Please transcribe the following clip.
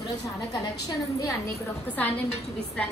చాలా కలెక్షన్ ఉంది, అన్ని కూడా ఒక్కసారి నేను మీకు చూపిస్తాను.